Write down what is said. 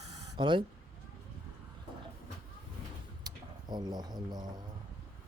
Alayım. Allah Allah.